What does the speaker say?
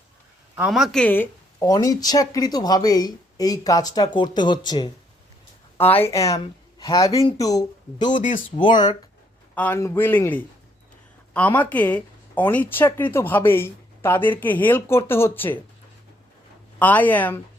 আমাকে অনিচ্ছাকৃতভাবেই এই কাজটা করতে হচ্ছে। I am having to do this work unwillingly. আমাকে অনিচ্ছাকৃতভাবেই তাদেরকে হেল্প করতে হচ্ছে। I am